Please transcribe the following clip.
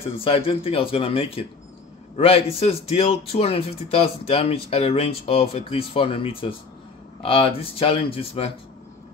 So I didn't think I was gonna make it. Right, it says deal 250,000 damage at a range of at least 400 meters. These challenges, man.